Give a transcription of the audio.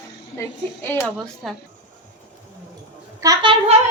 দেখছি এই অবস্থা। কাকার।